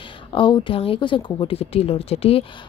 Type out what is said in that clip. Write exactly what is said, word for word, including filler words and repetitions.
Oh, udang iku sing gede-gede, Lur. Jadi.